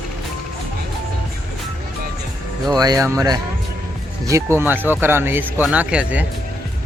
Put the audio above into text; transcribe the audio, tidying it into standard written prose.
જો અહીંયા અમારે જીકુમાં છોકરાને હિસકો નાખે છે.